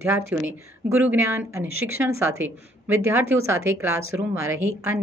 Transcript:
વિદ્યાર્થીઓને ગુરુ જ્ઞાન અને શિક્ષણ સાથે વિદ્યાર્થીઓ સાથે ક્લાસરૂમમાં રહી.